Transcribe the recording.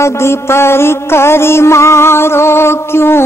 पग पर कर मारो क्यों।